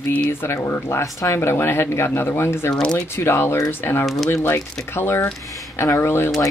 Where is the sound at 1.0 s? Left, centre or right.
Left.